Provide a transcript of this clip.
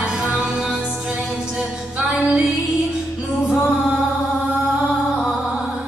I found the strength to finally move on.